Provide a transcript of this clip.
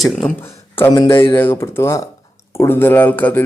കമൻ്റായി രേഖപ്പെടുത്തുക. കൂടുതൽ ആൾക്കാരിൽ.